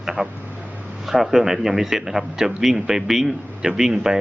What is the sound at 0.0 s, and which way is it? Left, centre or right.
A man's voice, centre.